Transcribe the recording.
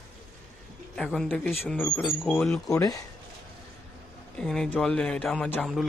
এখন থেকে সুন্দর করে গোল করে এখানে জল দেয়। এটা আমার জামরুল।